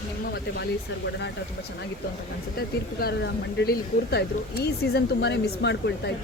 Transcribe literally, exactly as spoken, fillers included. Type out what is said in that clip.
ನಿಮ್ಮ ಮತ್ತೆ ವಾಲಿ ಸರ್ ಒಡನಾಟ ತುಂಬ ಚೆನ್ನಾಗಿತ್ತು ಅಂತ ಕಾಣಿಸುತ್ತೆ. ತೀರ್ಪುಗಾರರ ಮಂಡಳಿಲಿ ಕೂರ್ತಾ ಇದ್ರು. ಈ ಸೀಸನ್ ತುಂಬಾನೇ ಮಿಸ್ ಮಾಡ್ಕೊಳ್ತಾ ಇದ್ರು.